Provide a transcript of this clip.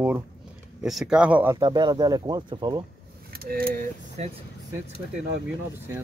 Ouro. Esse carro, a tabela dela é quanto, você falou? É 159.900.